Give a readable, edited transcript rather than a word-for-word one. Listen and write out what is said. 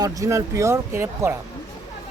Original pure crepe করা।